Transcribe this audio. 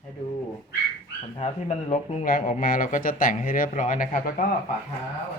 ให้ดู ขนเท้าที่มันรกรุงรังออกมาเราก็จะแต่งให้เรียบร้อยนะครับ แล้วก็ฝ่าเท้า